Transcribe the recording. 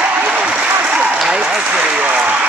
Right.